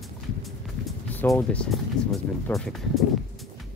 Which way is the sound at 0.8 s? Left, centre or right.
Centre.